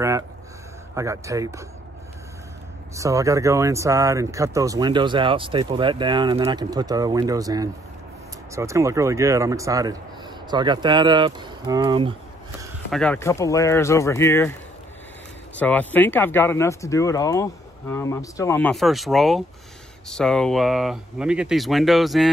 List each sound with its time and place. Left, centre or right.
0.9 s speech: centre
2.9 s speech: centre
12.9 s speech: centre